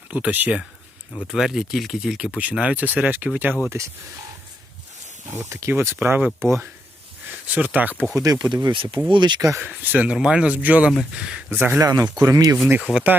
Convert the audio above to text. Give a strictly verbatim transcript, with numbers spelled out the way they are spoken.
Тут ще тверді, тільки-тільки починаються сережки витягуватись. От такі от справи по сортах. Походив, подивився по вуличках, все нормально з бджолами. Заглянув, кормів в них хватає.